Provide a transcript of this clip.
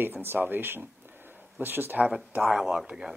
And salvation. Let's just have a dialogue together.